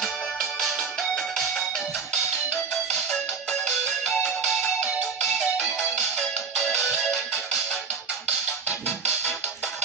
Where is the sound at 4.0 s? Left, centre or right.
Centre.